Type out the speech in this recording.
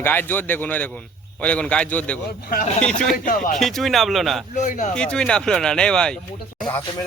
গায়ের জোর দেখুন, ওই দেখুন, ওই দেখুন, গায়ের জোর দেখুন, কিছুই নামলো না, কিছুই নামলো না। নেই ভাই।